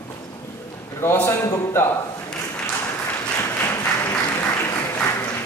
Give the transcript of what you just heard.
Roshan Gupta.